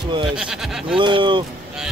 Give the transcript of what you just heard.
Was glue.